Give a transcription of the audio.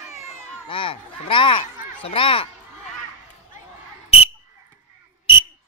ណែសម្រាប់សម្រាប់។